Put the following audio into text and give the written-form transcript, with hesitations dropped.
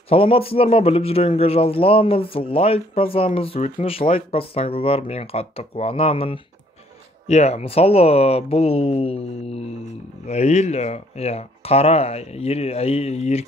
Саламатсыздар ма? Біліп жүргенге жазыламыз, лайк басамыз. Өтініш, лайк бассаңыздар, мен қатты қуанамын. Иә, мысалы, бұл әйел, иә, қара.